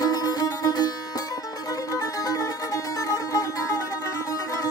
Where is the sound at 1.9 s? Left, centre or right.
Left.